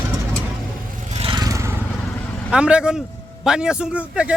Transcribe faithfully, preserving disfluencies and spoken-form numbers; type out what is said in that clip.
আমরা এখন বানিয়াচং থেকে।